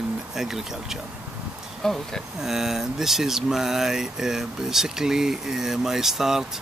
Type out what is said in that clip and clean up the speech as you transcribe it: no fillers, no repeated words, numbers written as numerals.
Agriculture. Oh, okay. This is my basically my start.